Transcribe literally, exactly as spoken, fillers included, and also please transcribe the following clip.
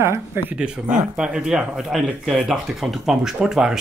Ja, een beetje dit formaat. Maar ja, uiteindelijk eh, dacht ik van, toen kwam ik sportwagens.